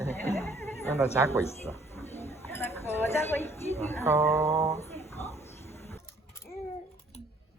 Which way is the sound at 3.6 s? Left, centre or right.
Centre.